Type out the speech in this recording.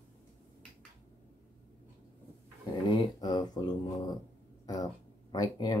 Nah, ini volume mic-nya yang